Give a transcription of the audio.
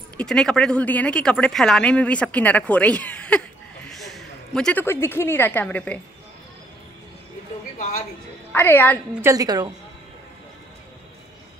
इतने कपड़े धुल दिए ना कि कपड़े फैलाने में भी सबकी नरक हो रही है। मुझे तो कुछ दिख ही नहीं रहा कैमरे पे। अरे यार जल्दी करो।